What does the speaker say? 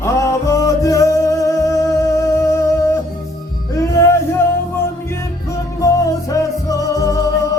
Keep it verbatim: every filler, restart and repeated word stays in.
아버지, 내 영혼 깊은 곳에서.